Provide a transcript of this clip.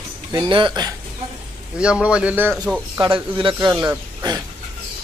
പിന്നെ ഇത് നമ്മൾ വലിയ വലിയ കട ഇതിലൊക്കെ ആണല്ലേ.